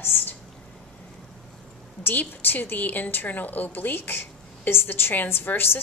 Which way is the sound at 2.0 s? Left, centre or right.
Left.